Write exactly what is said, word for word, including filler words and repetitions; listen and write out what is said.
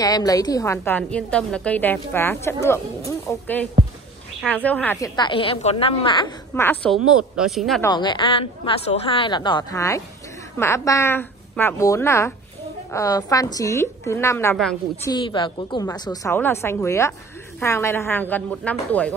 Nhà em lấy thì hoàn toàn yên tâm là cây đẹp và chất lượng cũng ok. Hàng gieo hạt hiện tại thì em có năm mã. Mã số một đó chính là đỏ Nghệ An, mã số hai là đỏ Thái, mã ba, mã bốn là uh, Phan Chí, thứ năm là vàng Củ Chi và cuối cùng mã số sáu là xanh Huế ạ. Hàng này là hàng gần một năm tuổi.